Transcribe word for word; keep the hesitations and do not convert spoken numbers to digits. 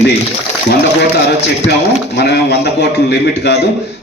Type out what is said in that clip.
వంద కోట్లు ఆ రోజు చెప్పాము మనం. వంద కోట్లు లిమిట్ కాదు.